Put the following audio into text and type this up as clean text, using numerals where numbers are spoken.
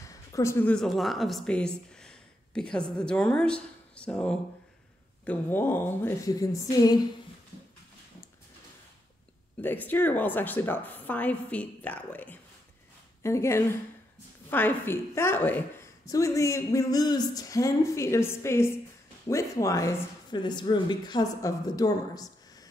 Of course, we lose a lot of space because of the dormers. So the wall, if you can see, the exterior wall is actually about 5 feet that way. And again, 5 feet that way. So we lose 10 feet of space width-wise for this room because of the dormers.